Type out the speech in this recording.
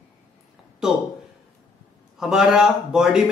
तो हमारा बॉडी में।